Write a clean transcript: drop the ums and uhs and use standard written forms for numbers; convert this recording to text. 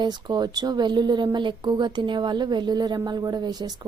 వేసుకోవచ్చు. వెల్లుల్లి రెమ్మలు ఎక్కువగా తినేవాళ్ళు వెల్లుల్లి రెమ్మలు కూడా వేసేసుకోవచ్చు.